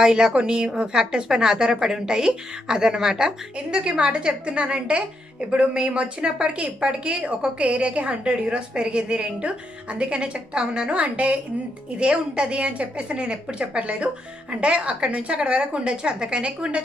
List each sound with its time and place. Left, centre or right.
0.0 s a woman's voice: centre